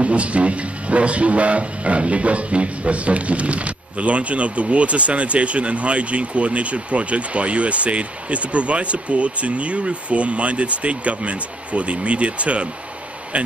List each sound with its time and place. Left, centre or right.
0.0 s speech: right